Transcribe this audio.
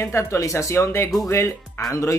Actualización de Google Android.